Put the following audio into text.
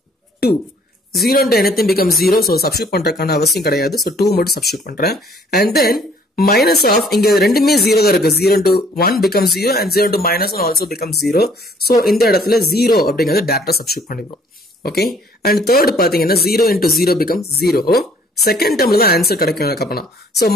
2. 0 into anything becomes 0. So substitute பண்றதுக்கான அவசியம் கிடையாது. So 2 மட்டும் சப்ஸ்டியூட் பண்றேன். And then minus of இங்க ரெண்டுமே 0 தான் இருக்கு. 0 into 1 becomes 0 and 0 into minus 1 also becomes 0. So இந்த இடத்துல 0 அப்படிங்கறத டேரக்டா சப்ஸ்டியூட் பண்ணிக்கிறோம். Okay, and third பாத்தீங்கன்னா 0 into 0 becomes 0. Second டேர்ம்ல தான் ஆன்சர் கிடைக்கும் எனக்கு அப்பனா. ஸோ.